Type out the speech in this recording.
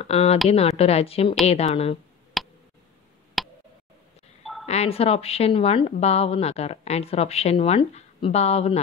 ആദ്യ നാട്ടുരാജ്യം ഏതാണ്? Answer option 1 Bhavnagar. Answer option 1 Bhavnagar.